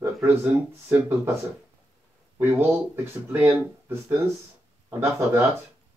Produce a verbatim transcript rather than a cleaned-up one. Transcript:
The present simple passive. We will explain this tense, and after that.